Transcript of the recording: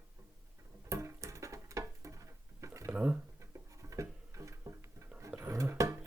Dobra. Dobra.